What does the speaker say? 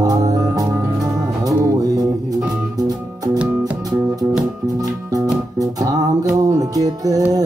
Away. I'm gonna get there.